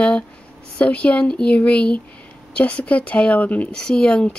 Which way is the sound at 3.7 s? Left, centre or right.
Centre.